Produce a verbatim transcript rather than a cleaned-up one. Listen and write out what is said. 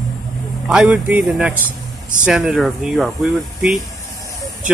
I would be the next senator of New York. We would beat.